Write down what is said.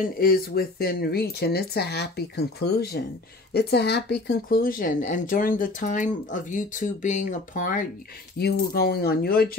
Is within reach, and it's a happy conclusion. It's a happy conclusion. And during the time of you two being apart, you were going on your